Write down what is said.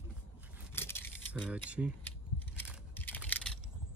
7.